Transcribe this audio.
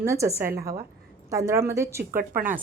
असायला हवा. तांदळामध्ये चिकटपणा.